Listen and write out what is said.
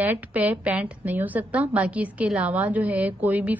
पे पेंट नहीं हो सकता। बाकी इसके अलावा जो है कोई भी।